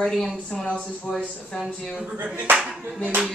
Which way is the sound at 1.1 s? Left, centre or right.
Left.